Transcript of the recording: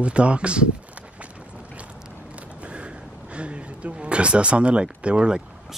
With dogs. Because that sounded like they were like.